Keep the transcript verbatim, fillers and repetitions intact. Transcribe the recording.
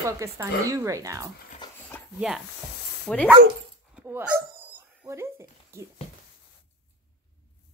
Focused on you right now. Yeah. What is it? What? What is it? Get it.